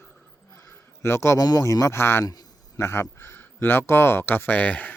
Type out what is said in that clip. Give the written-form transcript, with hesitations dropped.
แล้วก็มะม่วงหิมพานต์นะครับ แล้วก็กาแฟ